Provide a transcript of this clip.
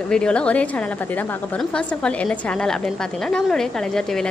வீடியோவில் ஒரே சேனலை பற்றி தான் பார்க்க போகிறோம். First of all என்ன சேனல் அப்படின்னு பார்த்தீங்கன்னா, நம்மளுடைய கலைஞர் டிவியில்.